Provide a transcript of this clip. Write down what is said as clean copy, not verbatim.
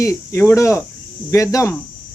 एवढं बेदम.